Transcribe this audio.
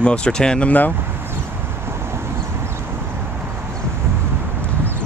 Most are tandem though.